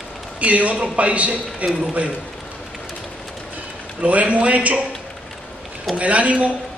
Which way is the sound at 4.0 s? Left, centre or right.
Right.